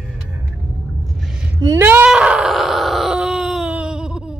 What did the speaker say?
No!